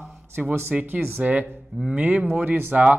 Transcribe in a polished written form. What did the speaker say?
Se você quiser memorizar.